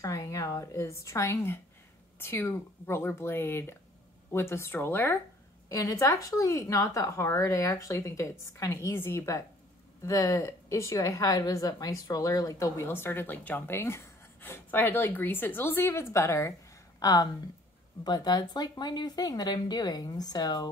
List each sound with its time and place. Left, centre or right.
0.0 s a woman's voice: left
5.7 s speech: left
8.9 s speech: left
12.9 s speech: left
14.7 s speech: left
17.0 s speech: left
18.0 s speech: left